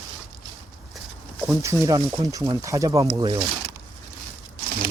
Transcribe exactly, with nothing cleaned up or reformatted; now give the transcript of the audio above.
곤충이라는 곤충은 다 잡아먹어요.